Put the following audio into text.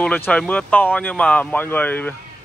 Dù là trời mưa to nhưng mà mọi người